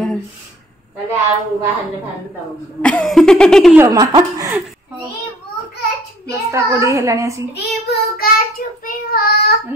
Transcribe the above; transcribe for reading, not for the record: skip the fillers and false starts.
ତାହେଲେ ଆଉ ବାହାରିଲେ ବାହାରିଲେ ଦବ। ଲୋ ମା, 10:20 ହେଲାଣି ଆସିକି।